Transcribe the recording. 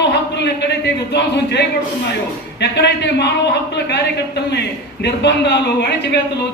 హక్కులను ఎక్కడైతే విధ్వంసం చేయబడుతున్నాయో, ఎక్కడైతే మానవ హక్కుల కార్యకర్తల్ని నిర్బంధాలు, అణిచివేతలు.